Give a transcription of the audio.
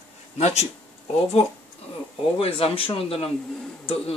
Znači, ovo je zamišljeno da nam